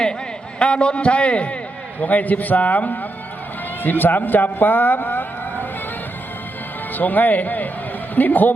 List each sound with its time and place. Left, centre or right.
0.6 s a man's voice: left
6.9 s speech: left